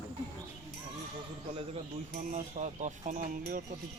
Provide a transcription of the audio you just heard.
আমি প্রচুর কলেজে 2 ফোন না 10 ফোন আনলেও তো ঠিক।